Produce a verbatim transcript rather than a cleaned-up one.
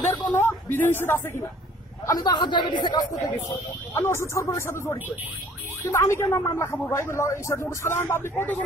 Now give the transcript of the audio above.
কোনো বিধিনিষেধ আছে কিনা? আমি তো হাত ডায়াবেটিসে কাজ করতে গেছি, আমি ওষুধ সরবরাহের সাথে জড়িত, কিন্তু আমি কেন মামলা খাবো ভাই? সাধারণ পাবলিক কত।